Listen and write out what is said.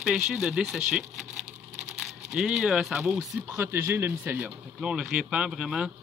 Empêcher de dessécher. Et ça va aussi protéger le mycélium. Fait que là, on le répand vraiment.